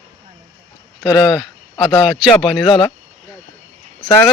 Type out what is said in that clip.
तर आता चहा पाणी झाला. सागर.